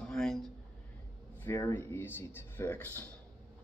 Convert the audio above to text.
Behind, very easy to fix.